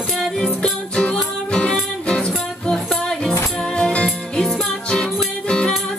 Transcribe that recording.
Daddy's gone to war again, his rifle by his side. He's marching with a